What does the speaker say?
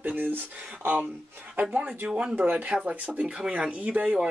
Is I'd want to do one, but I'd have like something coming on eBay, or